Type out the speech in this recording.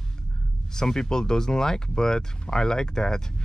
Some people doesn't like, but I like that.